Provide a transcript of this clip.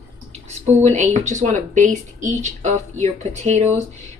Spoon, and you just want to baste each of your potatoes.